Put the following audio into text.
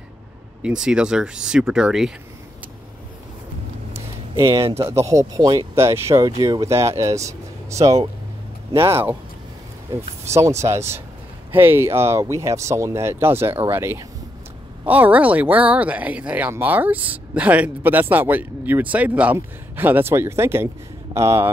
You can see those are super dirty. And the whole point that I showed you with that is, so now if someone says, hey, we have someone that does it already. Oh, really? Where are they? Are they on Mars? But that's not what you would say to them. That's what you're thinking.